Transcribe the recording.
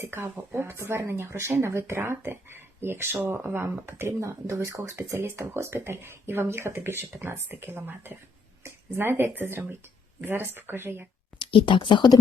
Цікава опція повернення грошей на витрати, якщо вам потрібно до вузького спеціаліста в госпіталь і вам їхати більше 15 кілометрів. Знаєте, як це зробити? Зараз покажу як. І так, заходимо.